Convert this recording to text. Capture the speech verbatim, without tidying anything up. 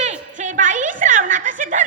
हे बाई श्रावणात असे.